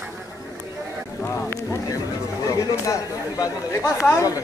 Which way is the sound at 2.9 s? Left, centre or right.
Left.